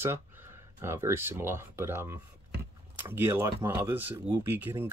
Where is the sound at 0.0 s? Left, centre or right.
Centre.